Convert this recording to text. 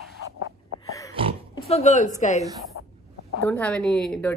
It's for girls, guys. Don't have any dirty.